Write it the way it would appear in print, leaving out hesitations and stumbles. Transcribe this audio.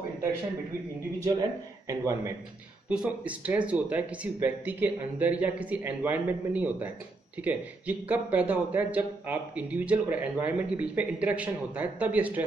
Interaction between individual and environment. दोस्तों stress जो होता है किसी व्यक्ति के अंदर या किसी एनवायरनमेंट में नहीं होता है, ठीक है। ये कब पैदा होता है? जब आप इंडिविजुअल और एनवायरनमेंट के बीच में इंटरेक्शन होता है तब ये स्ट्रेस।